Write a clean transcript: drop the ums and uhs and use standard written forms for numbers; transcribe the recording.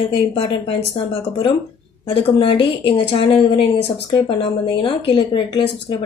இருக்க important points தான் பார்க்க போகிறோம். அதுக்கு முன்னாடி எங்கள் சேனல் இதுவரை நீங்கள் சப்ஸ்கிரைப் பண்ணாமல் இருந்தீங்கன்னா கீழே இருக்கிற red colour subscribe.